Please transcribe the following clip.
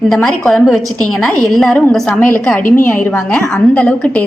இந்த மாதிரி குழம்பு வச்சுட்டிங்கன்னா எல்லாரும் உங்கள் சமையலுக்கு அடிமையாயிருவாங்க. அந்த அளவுக்கு.